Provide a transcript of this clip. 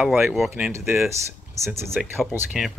I like walking into this since it's a couples camper.